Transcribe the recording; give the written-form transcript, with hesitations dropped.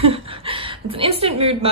It's an instant mood